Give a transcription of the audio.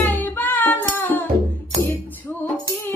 না কিচ্ছু কি।